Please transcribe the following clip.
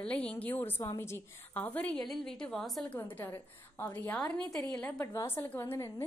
எங்கேயோ ஒரு சுவாமிஜி, அவரு எழில் வீட்டு வாசலுக்கு வந்துட்டாரு. அவர் யாருன்னே தெரியல, பட் வாசலுக்கு வந்து நின்று.